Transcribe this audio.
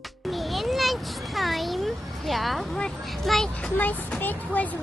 In lunchtime, Yeah. My spit was.